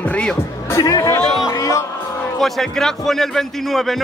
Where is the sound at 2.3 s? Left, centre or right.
Centre.